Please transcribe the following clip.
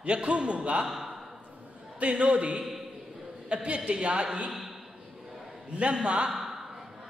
ယခုမူကား သင်တို့သည် အပြစ်တရား၏လက်မှ။